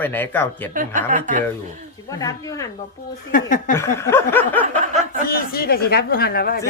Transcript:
ไปไหน97ยังหาไม่เจออยู่ สิบ่ดับอยู่หั่นบ่ปูซี่ ซี่ก็สิดับอยู่หั่นล่ะว่าอาจ